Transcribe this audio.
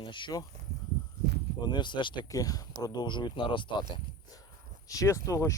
На що вони все ж таки продовжують наростати. Ще з того,